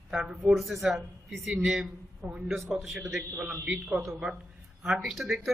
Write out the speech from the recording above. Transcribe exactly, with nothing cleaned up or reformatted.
তারপর প্রসেসর, পিসি name, Windows কত সেটা দেখতে পারলাম, বিট কত, বাট হার্ড ডিস্কটা দেখতে।